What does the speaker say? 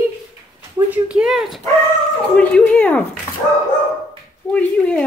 What'd you get? What do you have? What do you have?